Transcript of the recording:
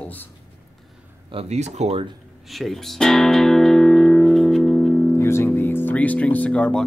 Of these chord shapes using the 3-string cigar box.